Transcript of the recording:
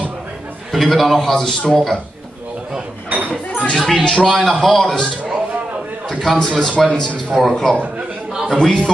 Believe it or not, has a stalker. And she's been trying her hardest to cancel this wedding since 4 o'clock. And we thought.